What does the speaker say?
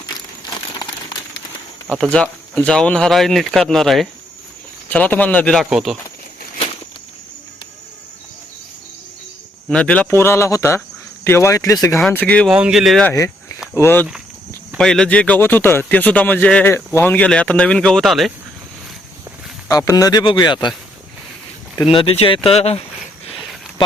आता जाऊन हराळी नीट करणार आहे. चला, तुम्हाला नदी दाखवतो. नदीला पूर आला होता तेव्हा इथली घाण सगळी वाहून गेलेली आहे व पहिलं जे गवत होतं ते सुद्धा म्हणजे वाहून गेलंय. आता नवीन गवत आलंय. आपण नदी बघूया आता. ते नदीच्या इथं.